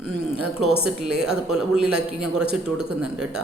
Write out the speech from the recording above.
ക്ലോസറ്റിൽ അതുപോലെ ഉള്ളിലാക്കി ഞാൻ കുറച്ച് ഇട്ട് കൊടുക്കുന്നുണ്ട് കേട്ടോ.